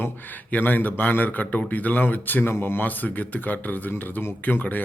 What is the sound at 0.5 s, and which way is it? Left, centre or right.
A man's voice, left.